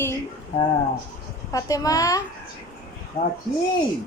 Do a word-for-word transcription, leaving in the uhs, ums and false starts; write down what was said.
হ্যাঁ। ফাতেমা। পাখি।